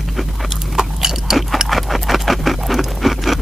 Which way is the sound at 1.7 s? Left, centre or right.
Centre.